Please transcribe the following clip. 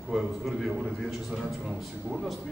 Koje je utvrdio Ured Vijeća za nacionalnu sigurnost.